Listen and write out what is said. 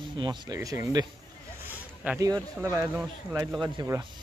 মস্ত লাগিছে কিন্তু দেই। ৰাতি চলে লাইট লগাই দিছে পূৰা।